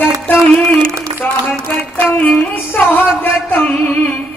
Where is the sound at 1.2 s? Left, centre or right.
Left.